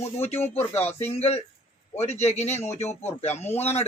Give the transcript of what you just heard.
130 റുപ്യ സിംഗിൾ ഒരു ജഗിന് 130 റുപ്യ. മൂന്നെണ്ണം.